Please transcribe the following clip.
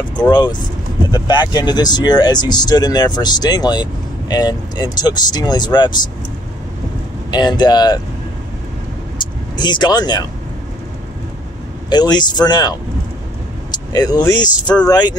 Growth at the back end of this year as he stood in there for Stingley and took Stingley's reps. And he's gone now. At least for now. At least for right